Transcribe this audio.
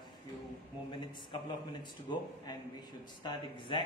Few more minutes, couple of minutes to go, and we should start exactly.